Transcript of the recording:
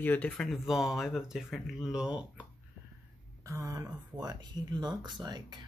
You a different vibe, a different look of what he looks like.